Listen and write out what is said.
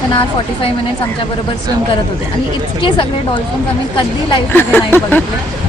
An hour 45 minutes आमच्याबरोबर swim करत होते आणि इतके सगळे डॉल्फिन्स आम्ही कधी लाईफमध्ये नाही बघितले.